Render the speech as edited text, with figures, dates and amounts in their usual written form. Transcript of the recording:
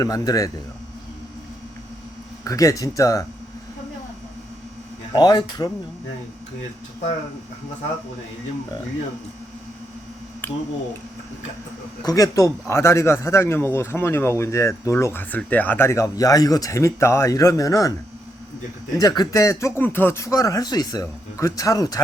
만들어야 돼요. 그게 진짜 현명한 거. 그냥 아이 그럼요. 그냥 그게 적당한 거 사갖고 그냥 1년 1년 돌고 그게 또 아다리가 사장님하고 사모님하고 이제 놀러 갔을 때 아다리가 야 이거 재밌다 이러면은 이제 그때 이제 그때 조금 더 추가를 할 수 있어요. 그 차로 잘.